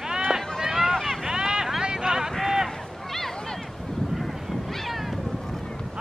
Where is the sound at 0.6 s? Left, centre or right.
Centre.